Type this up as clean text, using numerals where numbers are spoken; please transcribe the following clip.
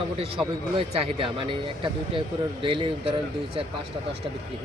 মোটামুটি সবগুলোই চাহিদা, মানে একটা দুইটা করে ডেইলি ধরেন 2, 4, 5টা 10টা বিক্রি।